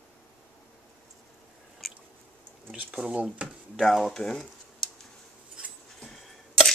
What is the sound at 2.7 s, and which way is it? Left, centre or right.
Speech, centre.